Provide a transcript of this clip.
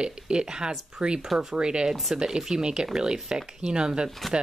It has pre-perforated so that if you make it really thick, you know, the